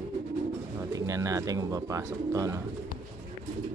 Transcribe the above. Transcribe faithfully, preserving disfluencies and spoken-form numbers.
So, tignan natin kung papasok to, no.